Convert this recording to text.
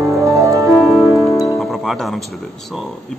அப்புறம் பாட்டு ஆரம்பிச்சிருது. ஸோ.